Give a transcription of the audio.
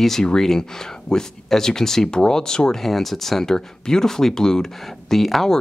Easy reading with, as you can see, broadsword hands at center, beautifully blued. The hour